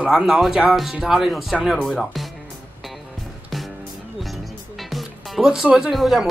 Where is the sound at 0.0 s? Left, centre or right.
Centre.